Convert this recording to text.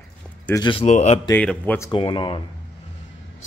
There's just a little update of what's going on.